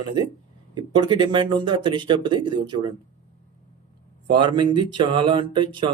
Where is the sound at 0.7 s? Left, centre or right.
Centre.